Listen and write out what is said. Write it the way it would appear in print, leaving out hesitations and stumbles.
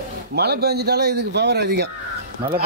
மழை பெஞ்சிட்டாலும் இதுக்கு பவர் அதிகம். மழை.